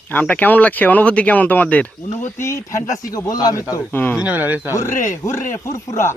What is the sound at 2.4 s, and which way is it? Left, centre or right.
Speech, left.